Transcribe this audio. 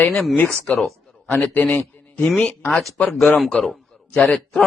લઈને મિક્સ કરો અને તેને ધીમી આંચ પર ગરમ કરો. જ્યારે 3